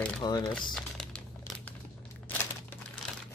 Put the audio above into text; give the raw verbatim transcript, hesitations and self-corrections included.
Harness.